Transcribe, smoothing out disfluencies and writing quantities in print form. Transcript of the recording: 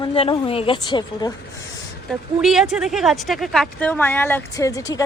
যেন হয়ে গেছে পুরো। তা কুঁড়ি আছে দেখে গাছটাকে কাটতেও মায়া লাগছে যে ঠিক।